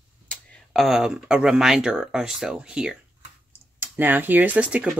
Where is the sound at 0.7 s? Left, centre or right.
Centre.